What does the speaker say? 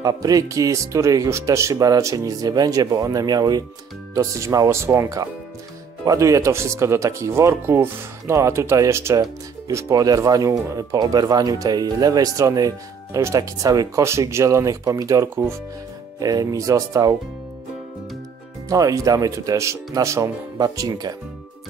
Papryki, z których już też chyba raczej nic nie będzie, bo one miały dosyć mało słonka. Ładuję to wszystko do takich worków. No a tutaj jeszcze już po oberwaniu tej lewej strony, no już taki cały koszyk zielonych pomidorków mi został. No i damy tu też naszą babcinkę.